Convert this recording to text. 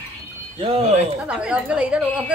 Vô. Nó rồi ôm cái ly đó luôn, ôm cái.